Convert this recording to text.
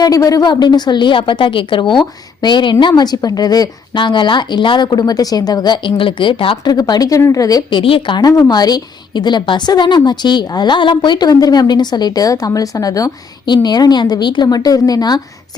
வருவ அப்படின்னு சொல்லி அப்பத்தா கேட்குறவோம். வேற என்ன அம்மாச்சி பண்றது, நாங்கெல்லாம் இல்லாத குடும்பத்தை சேர்ந்தவங்க, எங்களுக்கு டாக்டருக்கு படிக்கணுன்றதே பெரிய கனவு மாதிரி, இதுல பஸ்ஸு தானே அம்மாச்சி, அதெல்லாம் போயிட்டு வந்துருவேன் அப்படின்னு சொல்லிட்டு தமிழ் சொன்னதும், இந்நேரம் நீ அந்த வீட்டில் மட்டும் இருந்தேன்னா